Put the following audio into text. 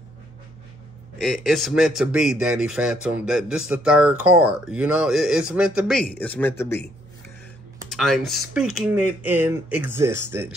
It's meant to be, Danny Phantom. That this is the third card. You know, it's meant to be. It's meant to be. I'm speaking it in existence.